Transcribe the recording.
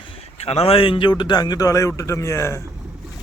கணவாயை இங்கே விட்டுட்டு அங்கிட்டு வலைய விட்டுட்டோமே.